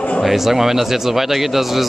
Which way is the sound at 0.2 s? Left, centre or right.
Centre.